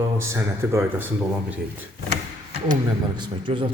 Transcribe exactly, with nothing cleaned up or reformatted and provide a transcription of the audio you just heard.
Sənəti qaydasında olan bir evdir. Olmayanlara qismət göz.